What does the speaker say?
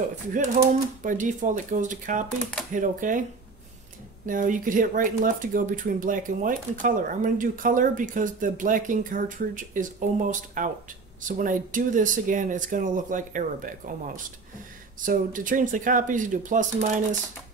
So if you hit home, by default it goes to copy. Hit OK. Now you could hit right and left to go between black and white and color. I'm going to do color because the black ink cartridge is almost out. So when I do this again, it's going to look like Arabic almost. So to change the copies, you do plus and minus.